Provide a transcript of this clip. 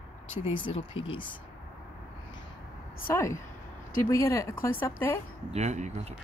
To these little piggies. So, did we get a close-up there? Yeah, you got it.